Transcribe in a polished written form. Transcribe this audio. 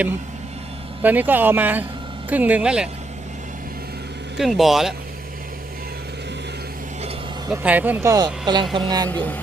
ตอนนี้ก็เอามาครึ่งหนึ่งแล้วแหละ ครึ่งบ่อแล้ว รถไถเพื่อนก็กำลังทำงานอยู่